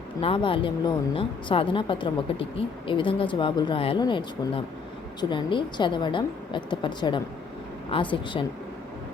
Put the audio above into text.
నా బాల్యంలో ఉన్న సాధనా పత్రం 1కి ఏ విధంగా జవాబులు రాయాలో నేర్చుకుందాం. చూడండి, చదవడం, వ్యక్తపరచడం ఆ సెక్షన్.